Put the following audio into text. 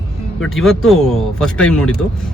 But ಇವತ್ತು first time ನೋಡಿದ್ದು.